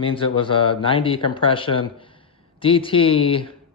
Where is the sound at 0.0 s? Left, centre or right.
Centre.